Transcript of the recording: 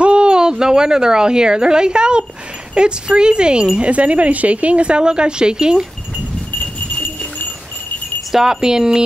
Cold. No wonder they're all here. They're like, help! It's freezing. Is anybody shaking? Is that little guy shaking? Stop being mean.